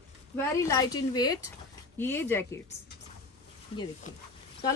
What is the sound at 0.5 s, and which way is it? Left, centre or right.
Speech, centre.